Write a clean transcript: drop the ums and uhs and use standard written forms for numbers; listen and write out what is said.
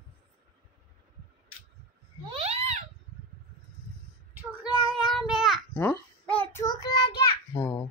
थूक लग गया मेरा। हाँ? मैं थूक लग गया। हाँ।